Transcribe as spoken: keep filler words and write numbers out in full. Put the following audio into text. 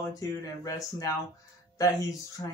Solitude and rest now that he's trying.